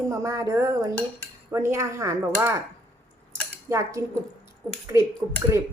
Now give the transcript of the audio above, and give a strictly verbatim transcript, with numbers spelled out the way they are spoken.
มาม่าเด้อวันนี้ วันนี้อาหารแบบว่า อยากกินกรุบกรุบกริบกรุบกริบ